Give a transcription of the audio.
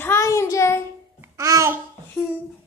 Hi, MJ. Hi.